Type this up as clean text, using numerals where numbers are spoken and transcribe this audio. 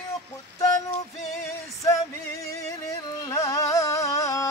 يقتل في سبيل الله.